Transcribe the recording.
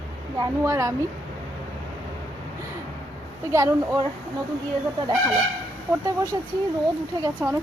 জ্ঞানু আর আমি। তো জ্ঞানু ওর নতুন ইরেজারটা দেখালো। পড়তে বসেছি, রোদ উঠে গেছে অনেক।